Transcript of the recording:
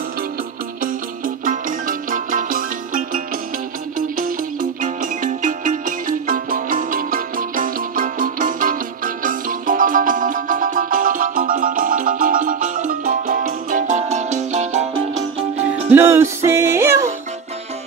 Lucille.